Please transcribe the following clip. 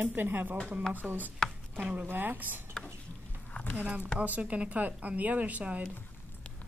And have all the muscles kind of relax. And I'm also going to cut on the other side.